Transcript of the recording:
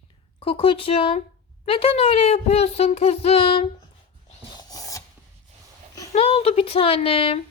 Kokocuğum, neden öyle yapıyorsun kızım? Ne oldu bir tanem?